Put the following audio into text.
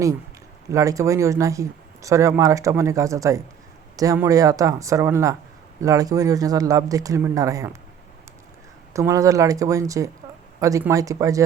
आणि लाडकी बहीण योजना ही सर्व महाराष्ट्रामध्ये गाजत आहे. त्यामुळे आता सर्वांना लाडकी बहीण योजनेचा लाभ देखील मिळणार आहे. तुम्हाला जर लाडकी बहीणचे अधिक माहिती पाहिजे.